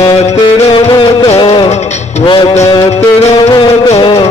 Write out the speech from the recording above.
तेरा वादा, वादा तेरा वादा।